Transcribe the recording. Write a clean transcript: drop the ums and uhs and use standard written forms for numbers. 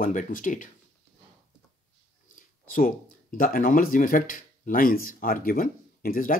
1/2 state. So the anomalous Zeeman effect lines are given in this diagram.